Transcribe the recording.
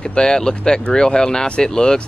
Look at that. Look at that grill, how nice it looks.